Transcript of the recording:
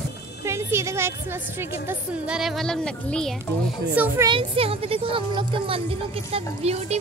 Friends ये देखो Xmas tree कितना सुंदर है, मतलब नकली है। सो फ्रेंड्स यहाँ पे देखो हम लोग के मंदिर को कितना ब्यूटीफुल।